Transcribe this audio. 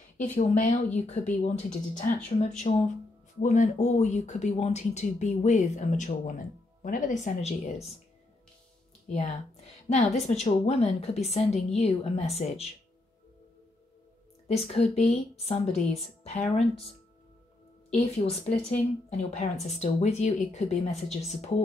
If you're male, you could be wanting to detach from a mature woman, or you could be wanting to be with a mature woman, whatever this energy is. Yeah. Now, this mature woman could be sending you a message. This could be somebody's parents. If you're splitting and your parents are still with you, it could be a message of support.